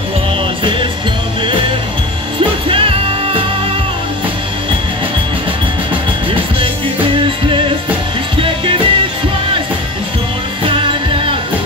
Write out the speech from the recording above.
Claus is coming to town. He's making his list, he's checking it twice. He's gonna find out.